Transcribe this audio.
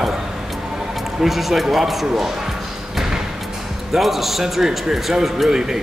It was just like lobster roll. That was a sensory experience. That was really unique.